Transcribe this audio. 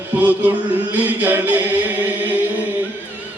തുള്ളികളെ.